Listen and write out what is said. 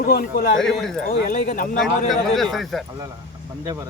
ಅನುಕೂಲ ಆಗಿ ಎಲ್ಲ ಈಗ ನಮ್ಮ ನಮ್ಮವ್ರು ಇರೋದು ಇಲ್ಲಿ. ಸರಿ ಸರ್. ಅಲ್ಲಲ್ಲ, ಬಂದೇ ಬರುತ್ತೆ.